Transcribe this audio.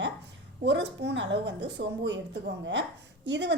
ஒரு ஸ்பூன் அளவு வந்து சோம்பு எடுத்துக்கோங்க. இது.